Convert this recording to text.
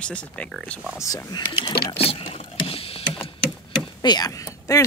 This is bigger as well, so who knows. But yeah, there's